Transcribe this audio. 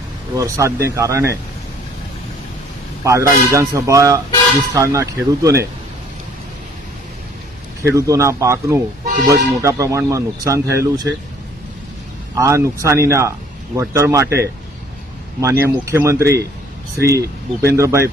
વરસાદને કારણે પાદરા વિધાનસભા વિસ્તારના ખેડૂતોના પાકનું ખૂબ જ મોટા પ્રમાણમાં નુકસાન થયેલું છે. આ નુકસાનીના વળતર માટે માન્ય મુખ્યમંત્રી શ્રી ભૂપેન્દ્રભાઈ